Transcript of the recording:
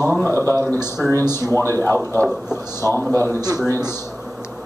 Song about an experience you wanted out of. A song about an experience.